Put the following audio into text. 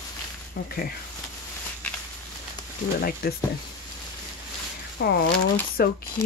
Okay. Do it like this then. Oh, so cute.